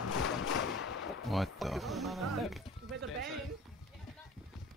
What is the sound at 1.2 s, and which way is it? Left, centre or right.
Speech, centre.